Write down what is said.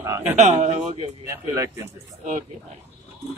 Okay okay. నేను like తినిపిస్తాను. Okay.